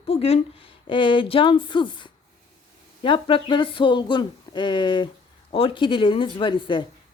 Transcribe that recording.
Bugün cansız, yaprakları solgun orkideleriniz var ise.